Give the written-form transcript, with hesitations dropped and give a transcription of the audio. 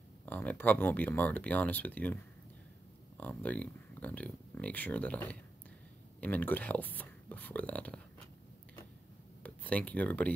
It probably won't be tomorrow, to be honest with you. They're going to make sure that I am in good health before that. But thank you, everybody.